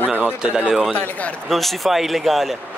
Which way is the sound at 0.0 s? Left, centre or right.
Right.